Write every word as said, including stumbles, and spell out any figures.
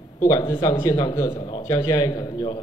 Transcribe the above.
不管是上线上课程哦，像现在可能有很。